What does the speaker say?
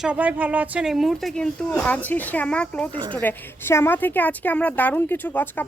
সবাই ভালো আছেন। এই মুহূর্তে কিন্তু আছি শ্যামা ক্লথ স্টোরে। শ্যামা থেকে আজকে আমরা দারুণ কিছু গজ কাপড়।